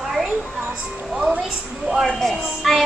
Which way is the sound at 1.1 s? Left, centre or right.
Right.